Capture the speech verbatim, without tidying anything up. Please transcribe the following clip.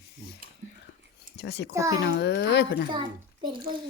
เจ้าสิครบพี่น้องเอ้ยพุ่นน่ะ จอยเป็นผู้หญิง